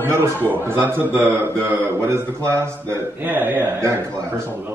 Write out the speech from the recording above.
Middle school, because I took the what is the class? That class. Personal development.